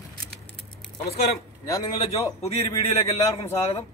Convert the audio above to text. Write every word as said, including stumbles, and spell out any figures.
നമസ്കാരം, ഞാൻ നിങ്ങളുടെ ജോ. പുതിയൊരു വീഡിയോയിലേക്ക് എല്ലാവർക്കും സ്വാഗതം.